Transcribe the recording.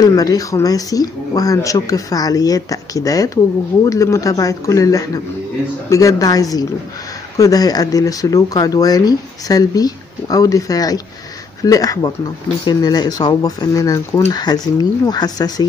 المريخ خماسي، وهنشك في فعاليات تأكيدات وجهود لمتابعة كل اللي إحنا بجد عايزينه. كل ده هيؤدي لسلوك عدواني سلبي أو دفاعي لإحباطنا. ممكن نلاقي صعوبة في إننا نكون حازمين وحساسين.